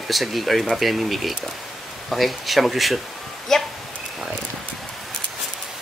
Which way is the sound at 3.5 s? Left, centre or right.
Centre.